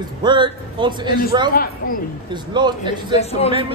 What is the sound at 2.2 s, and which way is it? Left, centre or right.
Speech, centre.